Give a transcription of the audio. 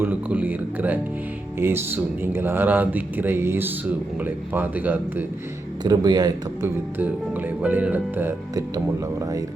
உங்களுக்குள் இருக்கிற இயேசு, நீங்கள் ஆராதிக்கிற இயேசு உங்களை பாதுகாத்து கிருபையாய் தப்புவித்து உங்களை வழிநடத்த திட்டமுள்ளவராய்.